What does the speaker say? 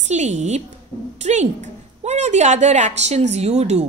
Sleep, drink. What are the other actions you do?